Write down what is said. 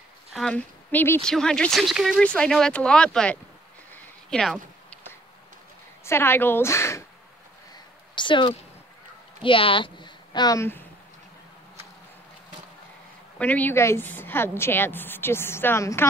Maybe 200 subscribers. I know that's a lot, but, you know, set high goals. So, yeah. Whenever you guys have the chance, just comment.